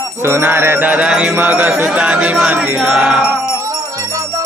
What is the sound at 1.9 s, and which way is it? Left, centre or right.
Speech, centre.